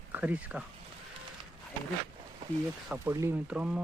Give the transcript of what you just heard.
खरीच का आहे रे, ही एक सापडली मित्रांनो.